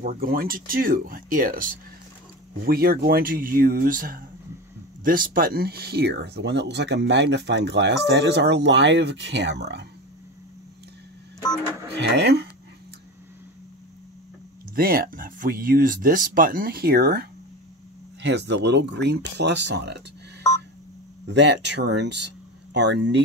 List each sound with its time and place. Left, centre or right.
0.0 s speech: right
12.0 s speech: right
14.8 s speech: right
21.3 s speech: right